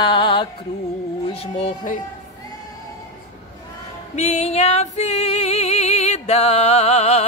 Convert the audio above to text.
Na cruz morrer minha vida.